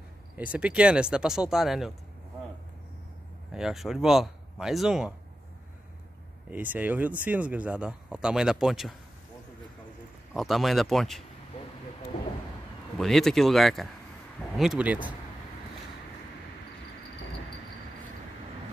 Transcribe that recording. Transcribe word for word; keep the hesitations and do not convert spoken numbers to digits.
Esse é pequeno, esse dá pra soltar, né, Newton? Uhum. Aí, ó, show de bola. Mais um, ó. Esse aí é o Rio dos Sinos, gurizada, ó. Olha o tamanho da ponte, ó. Olha o tamanho da ponte. Bonito aqui o lugar, cara. Muito bonito.